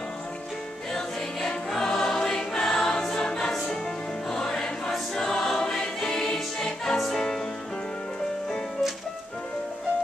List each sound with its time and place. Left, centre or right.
1.7 s choir: centre
4.3 s music: centre
5.1 s choir: centre